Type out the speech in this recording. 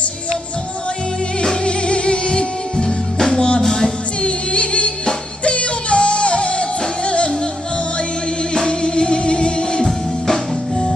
伤害，我来只丢无情爱。